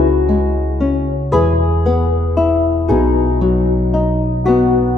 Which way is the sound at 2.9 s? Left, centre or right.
Centre.